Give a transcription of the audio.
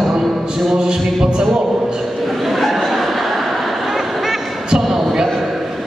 Że możesz mnie pocałować. Co na obiad?